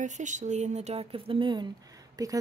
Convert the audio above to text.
Officially in the dark of the moon, because